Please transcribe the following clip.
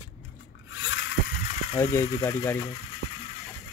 ওই যে গাড়ি গাড়ি গাড়ি।